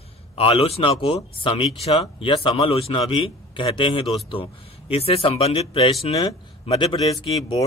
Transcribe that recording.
आलोचना को समीक्षा या समालोचना भी कहते हैं दोस्तों। इससे संबंधित प्रश्न मध्य प्रदेश की बोर्ड।